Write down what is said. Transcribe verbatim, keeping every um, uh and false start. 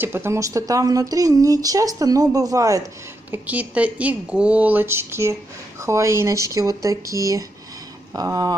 Потому что там внутри не часто, но бывает какие-то иголочки, хвоиночки вот такие.